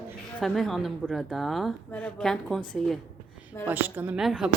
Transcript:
Fehmi Hanım burada. Merhaba. Kent Konseyi Merhaba. Başkanı merhaba.